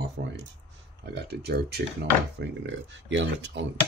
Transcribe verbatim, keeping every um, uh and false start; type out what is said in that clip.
My friends. I got the jerk chicken on my fingernail. Yeah, on the, on,